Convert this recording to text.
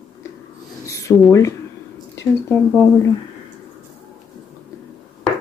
Соль сейчас добавлю.